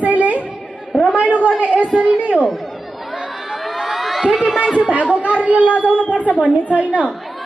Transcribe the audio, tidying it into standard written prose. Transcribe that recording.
त्यसैले रमाइलो गर्ने यसरी नै हो। केटी मान्छे भएको कारणले लजाउनु पर्छ भन्ने छैन।